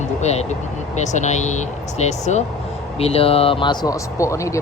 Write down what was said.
Lembut ya. Dia biasa naik selesa. Bila masuk sport ni dia.